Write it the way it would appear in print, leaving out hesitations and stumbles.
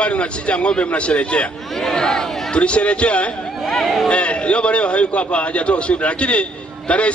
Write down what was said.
Mnachinja ng'ombe mnasherekea. Tulisherekea eh? Yoba leo hayuko hapa, hajatoa ushuhuda, lakini tarehe